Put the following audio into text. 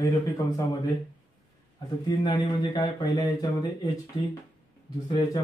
महिरपी कंसामध्ये. आता तीन नाणी म्हणजे काय? पहिल्या याच्यामध्ये HT, दुसऱ्या याच्या.